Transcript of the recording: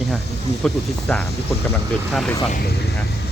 นี่ฮะมีพุทธอุทิศ3ที่คนกำลังเดินข้ามไปฝั่งนู้นนะฮะ